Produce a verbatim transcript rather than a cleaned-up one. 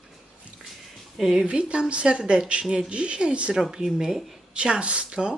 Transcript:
Witam serdecznie. Dzisiaj zrobimy ciasto.